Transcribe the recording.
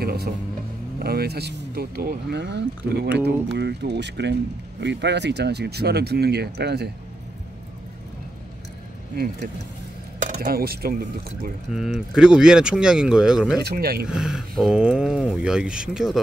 넣어서 그다음에 40도 또 하면은 또 이번에 또 물 또 50g. 여기 빨간색 있잖아. 지금 추가로 붓는 게 빨간색. 됐다. 이제 한 50 정도 넣고 물. 그리고 위에는 총량인 거예요, 그러면? 이게 총량이고. 오, 야, 이게 신기하다.